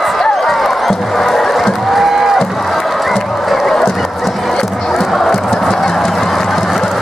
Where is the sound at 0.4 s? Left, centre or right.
Centre.